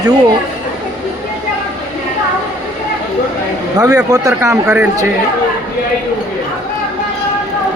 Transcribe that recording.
જુઓ, ભવ્ય કોતરકામ કરેલ છે.